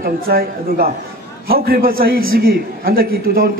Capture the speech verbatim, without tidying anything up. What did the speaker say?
ꯆꯥꯏ ꯑꯗꯨꯒ ꯍꯧꯈ꯭ꯔꯤꯕ ꯆꯍꯤꯁꯤꯒꯤ ꯍꯟꯗꯛꯀꯤ ꯇꯨ ꯊꯥꯎꯖꯟ।